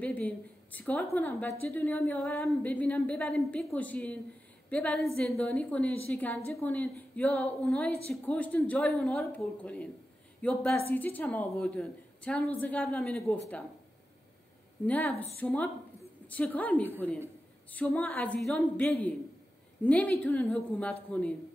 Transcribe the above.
ببین چیکار کنم، بچه دنیا می‌آورم، ببینم ببرین بکشین، ببرین زندانی کنین، شکنجه کنین، یا اونایی چه کشتین جای اونها رو پر کنین، یا بسیجی چم آوردن. چند روز قبلم اینو گفتم. نه، شما چه کار می‌کنین؟ شما از ایران برین، نمی‌تونین حکومت کنین.